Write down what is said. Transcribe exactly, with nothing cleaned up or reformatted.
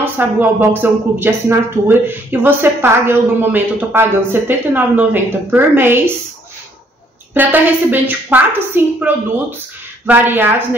Não sabe, o UOL Box é um clube de assinatura e você paga, eu no momento eu tô pagando setenta e nove reais e noventa centavos por mês, pra tá recebendo de quatro a cinco produtos variados, né?